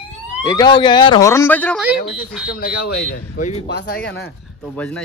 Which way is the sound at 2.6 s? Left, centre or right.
Left.